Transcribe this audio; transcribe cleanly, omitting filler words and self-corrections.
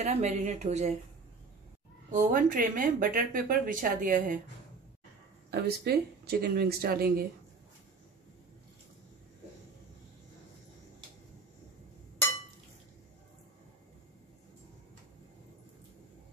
तरह मैरिनेट हो जाए। ओवन ट्रे में बटर पेपर बिछा दिया है। अब इस पे चिकन विंग्स डालेंगे।